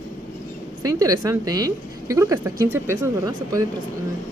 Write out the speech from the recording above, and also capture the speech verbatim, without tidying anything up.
Está interesante, ¿eh? Yo creo que hasta quince pesos, ¿verdad? Se puede